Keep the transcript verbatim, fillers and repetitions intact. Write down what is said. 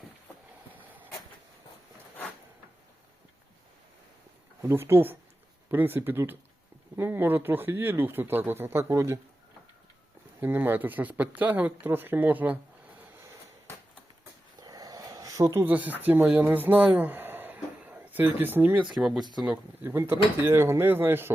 Люфтов, в принципі, тут, ну, може, трохи є люфту так от, а так вроде і немає. Тут щось підтягувати трошки можна. Що тут за система, я не знаю. Це якийсь німецький, мабуть, станок. І в інтернеті я його не знайшов.